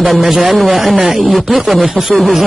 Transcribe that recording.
المجال، وأنا يقلقني حصول هجوم.